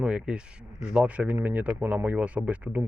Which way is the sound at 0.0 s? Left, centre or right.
Centre.